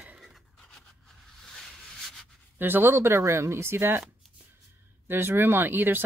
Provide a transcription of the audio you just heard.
There's a little bit of room. You see that? There's room on either side.